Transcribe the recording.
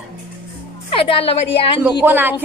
Ay, do Allah waɗi an ni ko.